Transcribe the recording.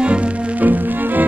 (no speech)